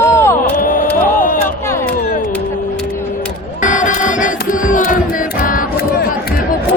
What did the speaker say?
사랑할 수 없는 바보 같은.